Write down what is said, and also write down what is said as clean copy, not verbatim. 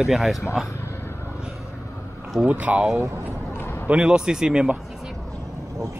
这边还有什么啊？葡萄，多尼罗 CC 面吧。OK。